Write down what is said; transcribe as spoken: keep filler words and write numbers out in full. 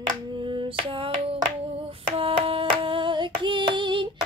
I'm so fucking.